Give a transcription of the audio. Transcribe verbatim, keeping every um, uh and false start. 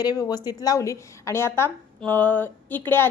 व्यवस्थित लावली आणि आता इकडे.